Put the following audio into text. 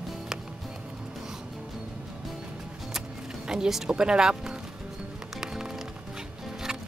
And just open it up.